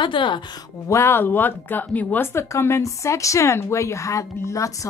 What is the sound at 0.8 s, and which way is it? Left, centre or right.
Speech, left.